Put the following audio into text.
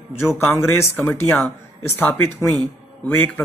जो कांग्रेस कमेटियां स्थापित हुई वे एक।